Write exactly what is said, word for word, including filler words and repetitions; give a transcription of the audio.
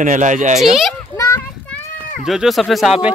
नहलाया जाएगा। जो जो सबसे साफ है।